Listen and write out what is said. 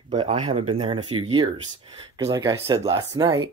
But I haven't been there in a few years. Because like I said last night,